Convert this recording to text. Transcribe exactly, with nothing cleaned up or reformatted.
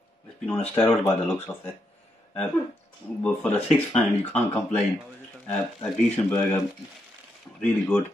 It's been on a steroids by the looks of it. Uh, but for the six pound, you can't complain. Uh, a decent burger, really good.